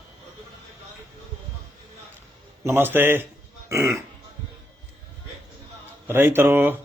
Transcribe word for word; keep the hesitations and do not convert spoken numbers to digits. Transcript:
ನಮಸ್ತೆ. ರೈತರು.